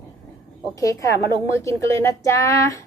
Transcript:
โอเคค่ะ มาลงมือกินกันเลยนะจ๊ะ